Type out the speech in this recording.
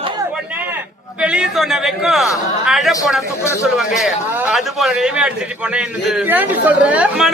பொண்ணு வெளியே சொன்ன வைக்கும் அழ போன துக்குன்னு சொல்லுவாங்க. அது போல நிலைமை அடிச்சுட்டு போனேன் என்னது? ஏன்டி சொல்ற?